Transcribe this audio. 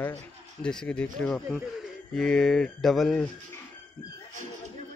जैसे कि देख रहे हो अपन, ये डबल।